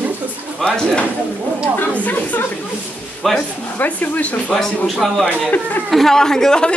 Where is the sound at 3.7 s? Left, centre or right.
Left.